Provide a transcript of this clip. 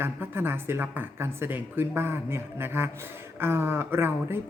การพัฒนาศิลปะการแสดงพื้นบ้านเนี่ยนะคะ เราได้